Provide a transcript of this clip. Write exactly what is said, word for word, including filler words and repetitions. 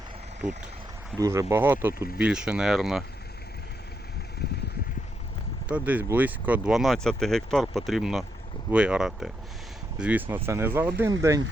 Тут дуже багато, тут більше, мабуть, та десь близько дванадцяти гектар потрібно виорати. Звісно, це не за один день.